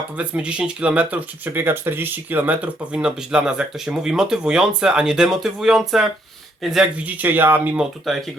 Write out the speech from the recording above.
Powiedzmy 10 km, czy przebiega 40 km, powinno być dla nas, jak to się mówi, motywujące, a nie demotywujące. Więc jak widzicie, ja mimo tutaj jakiegoś